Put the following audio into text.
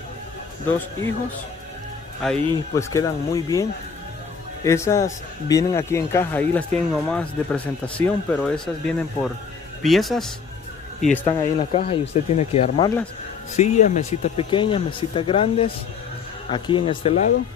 Dos hijos. Ahí pues quedan muy bien. Esas vienen aquí en caja, ahí las tienen nomás de presentación, pero esas vienen por piezas y están ahí en la caja y usted tiene que armarlas. Sillas, mesitas pequeñas, mesitas grandes, aquí en este lado.